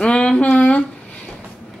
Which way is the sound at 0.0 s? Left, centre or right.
Centre.